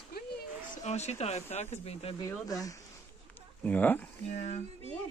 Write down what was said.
O, šitā ir tā, kas bija tajā bildē. Jā? Jā.